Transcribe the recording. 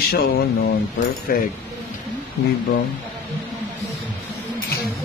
Siya, oh, no. Perfect. Di ba?